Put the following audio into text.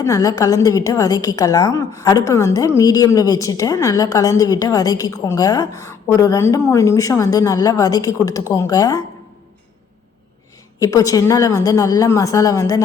நல்லா கலந்து விட்டு வதக்கிக்கலாம். அடுப்பை வந்து மீடியமில் வச்சுட்டு நல்லா கலந்து விட்டு வதக்கிக்கோங்க. ஒரு 2-3 நிமிஷம் வந்து நல்லா வதக்கி கொடுத்துக்கோங்க. இப்போ சென்னால வந்து நல்லா மசாலா வந்து.